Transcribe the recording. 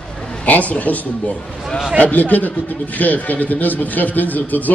عصر حسني مبارك. قبل كده كنت بتخاف، كانت الناس بتخاف تنزل تتظاهر.